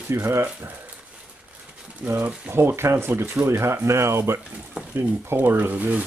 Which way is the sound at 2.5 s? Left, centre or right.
Right.